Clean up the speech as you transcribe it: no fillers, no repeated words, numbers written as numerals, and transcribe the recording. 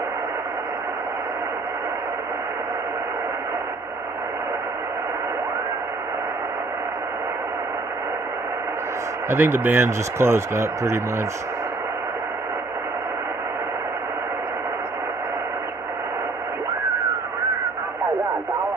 I think the band just closed up pretty much.